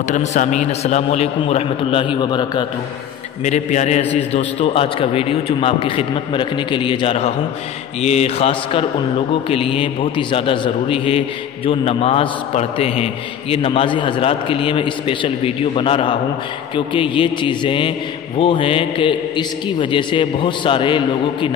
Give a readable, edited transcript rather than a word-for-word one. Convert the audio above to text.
मोहतरम सामीन, अस्सलामु अलैकुम वरहमतुल्लाहि वबरकातुहू। मेरे प्यारे अज़ीज़ दोस्तों, आज का वीडियो जो मैं आपकी खिदमत में रखने के लिए जा रहा हूँ, ये ख़ासकर उन लोगों के लिए बहुत ही ज़्यादा ज़रूरी है जो नमाज़ पढ़ते हैं। ये नमाज़ी हज़रात के लिए मैं स्पेशल वीडियो बना रहा हूँ, क्योंकि ये चीज़ें वो हैं कि इसकी वजह से बहुत सारे लोगों की।